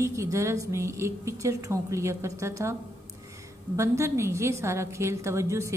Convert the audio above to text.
की दरज में एक पिक्चर ठोंक लिया करता था। बंदर ने ये सारा खेल तवज्जो से।